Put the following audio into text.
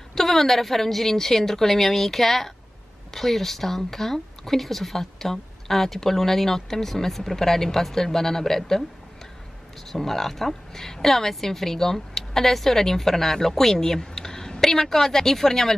Dovevo andare a fare un giro in centro con le mie amiche, poi ero stanca, quindi cosa ho fatto? Ah, tipo l'una di notte mi sono messa a preparare l'impasto del banana bread. Sono malata. E l'ho messo in frigo. Adesso è ora di infornarlo. Quindi, prima cosa, inforniamo il